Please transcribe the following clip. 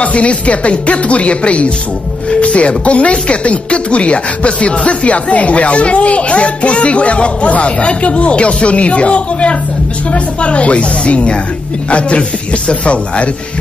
Você nem sequer tem categoria para isso. Percebe? Como nem sequer tem categoria para ser desafiado por um duelo, percebe? Consigo é logo porrada. Acabou. Que é o seu nível. Acabou a conversa. Mas conversa para esta. Coisinha. Atrever-se a falar.